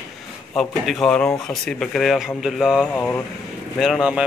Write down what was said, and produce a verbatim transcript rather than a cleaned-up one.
आपको दिखा रहा हूँ खसी बकरे अल्हम्दुलिल्लाह। और मेरा नाम है।